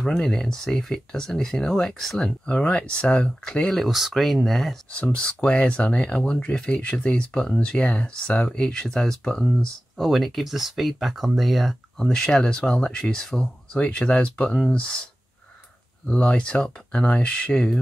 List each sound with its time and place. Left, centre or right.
0.0 s speech: centre
3.7 s speech: centre
4.9 s speech: left; by 12.1 s centre
12.1 s speech: centre
13.7 s speech: left
16.1 s speech: left